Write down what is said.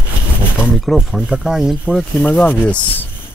Opa, o microfone tá caindo por aqui mais uma vez.